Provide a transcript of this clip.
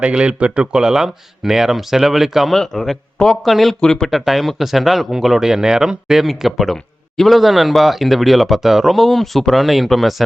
கடைகளில் பெற்றுக்கொள்ளலாம். நேரம் செலவழிக்காமல் டோக்கனில் குறிப்பிட்ட டைமுக்கு சென்றால் உங்களுடைய நேரம் சேமிக்கப்படும். இவ்வளவுதான் நண்பா இந்த வீடியோவில் பார்த்தா ரொம்பவும் சூப்பரான இன்ஃபர்மேஷன்.